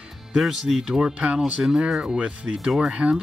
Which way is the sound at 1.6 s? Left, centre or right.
Centre.